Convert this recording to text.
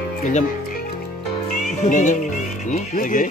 Minjem. Ini. Okey.